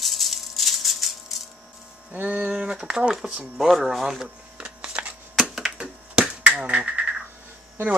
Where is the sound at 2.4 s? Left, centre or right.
Centre.